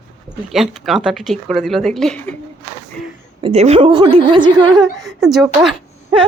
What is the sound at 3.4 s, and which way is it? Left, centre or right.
A woman's voice, right.